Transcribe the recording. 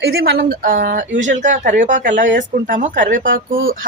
ఇది మనం యూజువల్గా కరివేపాకు ఎలా వేసుకుంటామో కరివేపాకు.